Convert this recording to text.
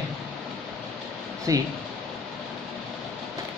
See.